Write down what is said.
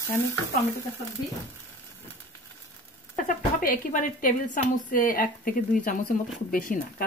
আমি একটু tomato ketchup দিই। কেচাপটা হবে একেবারে টেবিল চামচে 1 থেকে 2 চামচের মতো, খুব বেশি না।